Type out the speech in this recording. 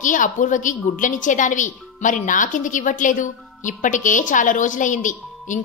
అపూర్వకి గుడ్లనిచ్చేదానివి, మరి నాకెందుకు ఇవ్వట్లేదు? ఇప్పటికే చాలా రోజులయ్యింది.